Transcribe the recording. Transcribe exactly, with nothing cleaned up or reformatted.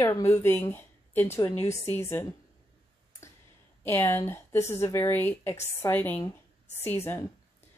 We are moving into a new season, and this is a very exciting season.